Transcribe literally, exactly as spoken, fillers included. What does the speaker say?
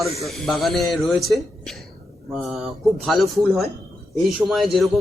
বাগানে রয়েছে, খুব ভালো ফুল হয় এই সময় যেরকম।